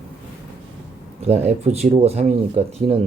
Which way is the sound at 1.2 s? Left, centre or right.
Right.